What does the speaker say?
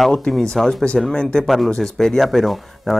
Optimizado especialmente para los Xperia, pero la